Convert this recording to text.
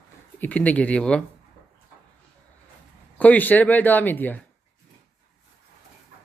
İpin de geriye bu. Koyu işleri böyle devam ediyor.